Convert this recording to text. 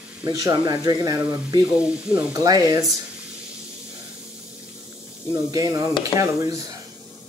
Make sure I'm not drinking out of a big old, you know, glass. You know, gain all the calories.